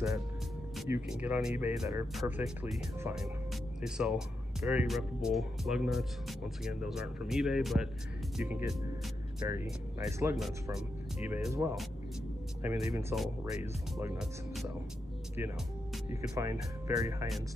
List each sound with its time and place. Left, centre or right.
0.7 s speech: centre